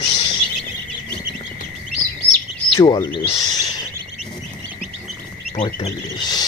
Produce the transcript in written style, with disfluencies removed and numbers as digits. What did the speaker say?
44, 45।